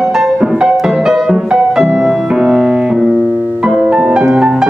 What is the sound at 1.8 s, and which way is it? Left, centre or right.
Piano, centre.